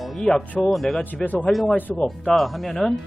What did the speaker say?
이 약초 내가 집에서 활용할 수가 없다 하면은